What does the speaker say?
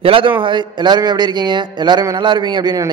எல்லாத்துக்கும் ஹாய், எல்லாருமே எப்படி இருக்கீங்க? எல்லாருமே நல்லா இருப்பீங்க அப்படின்னு.